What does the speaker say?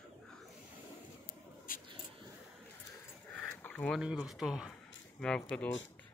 Good morning दोस्तों, मैं आपका दोस्त।